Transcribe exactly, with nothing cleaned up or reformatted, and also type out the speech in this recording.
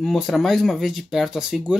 Vou mostrar mais uma vez de perto as figuras.